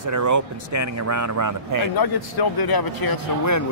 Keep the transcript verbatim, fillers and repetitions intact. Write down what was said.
That are open standing around around the paint. And Nuggets still did have a chance to win.